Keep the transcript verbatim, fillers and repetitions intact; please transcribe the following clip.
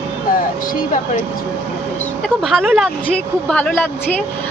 আহ, সেই ব্যাপারে কিছু বলতে। দেখো, ভালো লাগছে, খুব ভালো লাগছে।